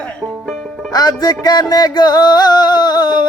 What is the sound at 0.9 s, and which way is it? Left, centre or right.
Music, left.